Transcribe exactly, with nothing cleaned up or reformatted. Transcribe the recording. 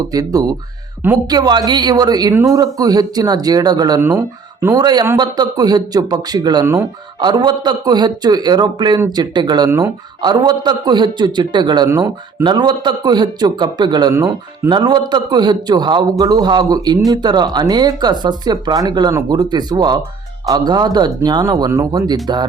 ತಿದ್ದು ಮುಖ್ಯವಾಗಿ ಇವರು ಇನ್ನೂರಕ್ಕೂ ಹೆಚ್ಚಿನ ಜೇಡಗಳನ್ನು, ನೂರ ಎಂಬತ್ತಕ್ಕೂ ಹೆಚ್ಚು ಪಕ್ಷಿಗಳನ್ನು, ಅರವತ್ತಕ್ಕೂ ಹೆಚ್ಚು ಏರೋಪ್ಲೇನ್ ಚಿಟ್ಟೆಗಳನ್ನು, ಅರವತ್ತಕ್ಕೂ ಹೆಚ್ಚು ಚಿಟ್ಟೆಗಳನ್ನು, ನಲವತ್ತಕ್ಕೂ ಹೆಚ್ಚು ಕಪ್ಪೆಗಳನ್ನು, ನಲವತ್ತಕ್ಕೂ ಹೆಚ್ಚು ಹಾವುಗಳು ಹಾಗೂ ಇನ್ನಿತರ ಅನೇಕ ಸಸ್ಯ ಪ್ರಾಣಿಗಳನ್ನು ಗುರುತಿಸುವ ಅಗಾಧ ಜ್ಞಾನವನ್ನು ಹೊಂದಿದ್ದಾರೆ.